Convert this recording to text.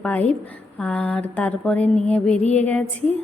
Pipe, আর তারপরে নিয়ে বেরিয়ে গেছি।